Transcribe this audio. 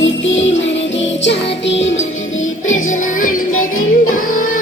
నీతి మనదే, జాతి మనదే, ప్రజల అండదండ.